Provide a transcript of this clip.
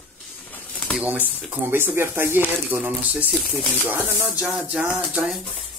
Digo, como veis abierta ayer, digo, no sé si el pedido. Ah, no, ya.